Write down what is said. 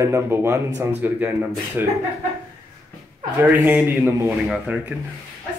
Number one and someone's got to go number two. Very handy in the morning, I reckon.